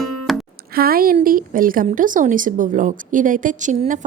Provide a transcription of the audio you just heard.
Hi అండి, welcome to Soni Subbu vlogs. ఇదైతే చిన్న